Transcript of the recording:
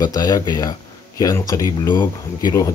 बताया गया कि अनकरीब लोग गिरोह।